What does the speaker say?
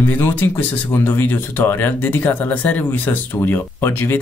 Benvenuti in questo secondo video tutorial dedicato alla serie Visual Studio. Oggi